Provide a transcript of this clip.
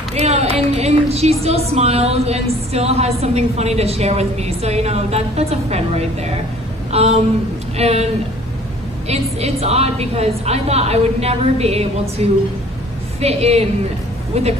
And she still smiles and still has something funny to share with me. So, you know, that's a friend right there. And it's odd because I thought I would never be able to fit in with the